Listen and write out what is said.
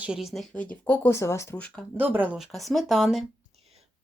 Різних видів, кокосова стружка, добра ложка сметани.